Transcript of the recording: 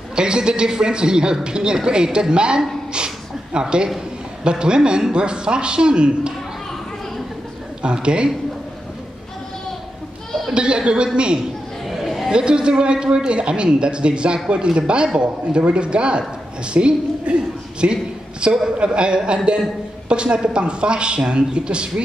Can you see the difference in your opinion? Created man? Okay. But women were fashioned. Okay? Do you agree with me? That was the right word. I mean, that's the exact word in the Bible, in the Word of God. You see? See? So, and then, pag sinabi pang fashioned, it was really